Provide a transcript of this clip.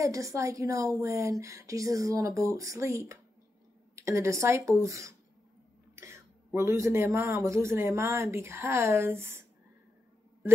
Just like, you know, when Jesus was on a boat sleep and the disciples were losing their mind because